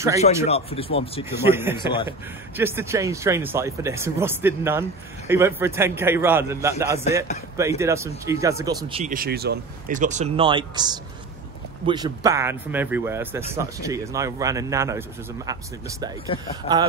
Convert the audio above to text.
He's training up for this one particular moment in his life. Just to change training slightly for this. And Ross did none. He went for a 10K run and that was it. But he did have some, he has got some cheetah shoes on. He's got some Nikes, which are banned from everywhere. So they're such cheaters. And I ran in Nanos, which was an absolute mistake.